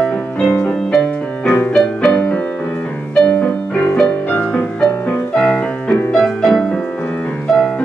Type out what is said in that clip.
(no speech)